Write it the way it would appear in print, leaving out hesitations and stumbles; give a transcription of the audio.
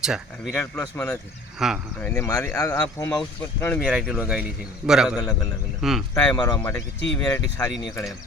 આ વિરાટ પ્લસમાં નથી. હા હા એટલે મારી આ ફાર્મ હાઉસ પર ત્રણ વેરાયટી લગાવેલી છે મેં. અલગ અલગ અલગ અલગ ટ્રાય મારવા માટે કે ચી વેરાયટી સારી નીકળે એમ.